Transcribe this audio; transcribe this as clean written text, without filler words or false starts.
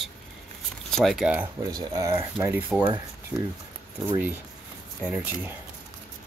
It's like, what is it, 94, 2, 3 energy.